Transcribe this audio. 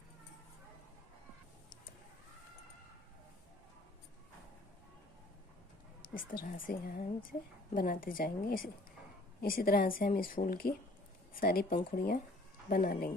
इस तरह से यहाँ से बनाते जाएंगे। इसी तरह से हम इस फूल की सारी पंखुड़ियाँ बना लेंगे।